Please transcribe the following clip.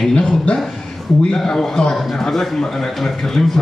ناخد ده و لا هو حضرتك أنا اتكلمت.